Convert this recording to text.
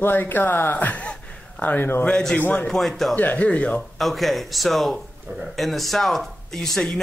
Like, I don't even know what Reggie, 1 point though. Yeah, here you go. Okay, so in the South, you say you